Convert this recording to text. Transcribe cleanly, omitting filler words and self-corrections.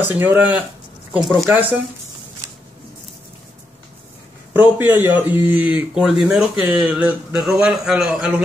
Señora compró casa propia y con el dinero que le roba a los